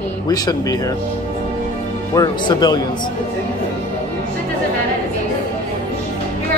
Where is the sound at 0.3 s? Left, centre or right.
Centre.